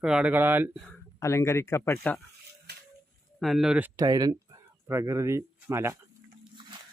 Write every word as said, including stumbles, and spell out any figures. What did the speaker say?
കാടുകളാൽ അലങ്കരിക്കപ്പെട്ട നല്ലൊരു സ്റ്റൈലൻ പ്രകൃതി മല.